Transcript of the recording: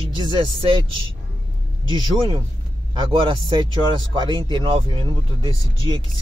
17 de junho, agora 7 horas 49 minutos desse dia que se